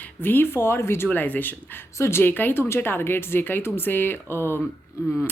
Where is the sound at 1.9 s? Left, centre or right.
Left.